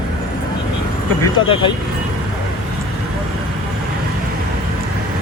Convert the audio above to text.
একটু ভিউটা দেখাই।